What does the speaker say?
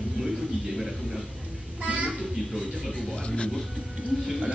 Mới có gì vậy mà đã không ăn. Mai mốt tốt nghiệp rồi chắc là cô bỏ ăn luôn quá.